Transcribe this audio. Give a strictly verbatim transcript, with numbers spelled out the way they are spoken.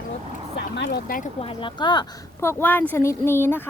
สามารถรดได้ทุกวันแล้วก็พวกว่านชนิดนี้นะคะ